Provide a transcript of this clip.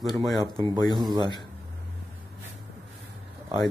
Yaptım, bayıldılar.